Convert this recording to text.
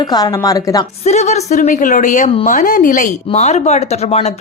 காரணமா இருக்குதான். சிறுவர் சிறுமிகளுடைய மனநிலை மாறுபாடு தொடர்பான